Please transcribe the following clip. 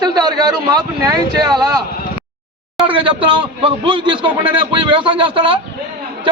తహసీల్దార్ గారు మాకు న్యాయం చేయాలా? చెప్తున్నాం, ఒక భూమి తీసుకోకుండానే పోయి వ్యవసాయం చేస్తాడా?